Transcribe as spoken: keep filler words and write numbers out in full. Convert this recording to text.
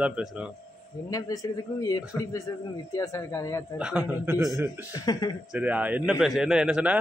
தான் பேசுகிறோம். என்ன பேசுறதுக்கும் எப்படி பேசுறதுக்கும் வித்தியாசம் இருக்காதையா தற்கொலை நைன்டிஸ். சரி, என்ன பேச என்ன என்ன சொன்ன?